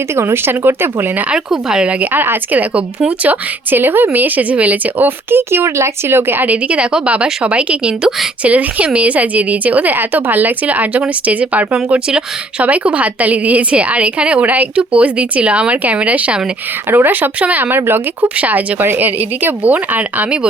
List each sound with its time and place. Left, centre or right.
0.2 s a woman's voice: right
1.3 s a woman's voice: centre
12.6 s a woman's voice: right
16.9 s a woman's voice: right